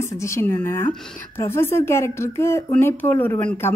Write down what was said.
Suggestion என்னென்னா, professor கேரக்டருக்கு உன்னைப்போல் ஒருவன்.